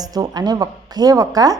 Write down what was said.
అని ఒకే ఒక.